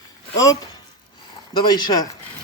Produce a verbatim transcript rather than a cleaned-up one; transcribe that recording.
Оп. Давай ще.